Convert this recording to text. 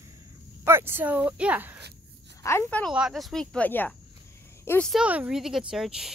Alright, so yeah. I didn't find a lot this week, but yeah. It was still a really good search.